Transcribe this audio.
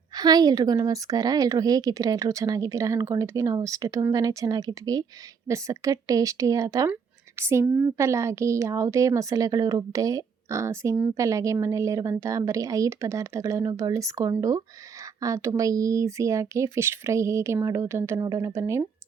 Hi, ಎಲ್ರಿಗೂ ನಮಸ್ಕಾರ. ಎಲ್ಲರೂ ಹೇಗಿದ್ದೀರಾ? ಎಲ್ಲರೂ ಚೆನ್ನಾಗಿದ್ದೀರಾ ಅಂದ್ಕೊಂಡಿದ್ವಿ. ನಾವು ಅಷ್ಟು ತುಂಬಾ ಚೆನ್ನಾಗಿದ್ವಿ. ಇದು ಸಖತ್ ಟೇಸ್ಟಿಯಾದ, ಸಿಂಪಲಾಗಿ ಯಾವುದೇ ಮಸಾಲೆಗಳು ರುಬ್ಬದೆ ಸಿಂಪಲಾಗಿ ಮನೆಯಲ್ಲಿರುವಂಥ ಬರೀ 5 ಪದಾರ್ಥಗಳನ್ನು ಬಳಸ್ಕೊಂಡು ತುಂಬ ಈಸಿಯಾಗಿ ಫಿಶ್ ಫ್ರೈ ಹೇಗೆ ಮಾಡೋದು ಅಂತ ನೋಡೋಣ ಬನ್ನಿ.